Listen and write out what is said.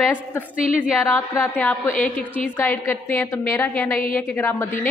Best तफसीली ज़ियारात कराते हैं, आपको एक एक चीज़ गाइड करते हैं। तो मेरा कहना यही है कि अगर आप मदीने।